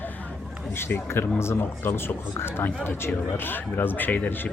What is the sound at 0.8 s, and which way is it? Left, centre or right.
Speech, left.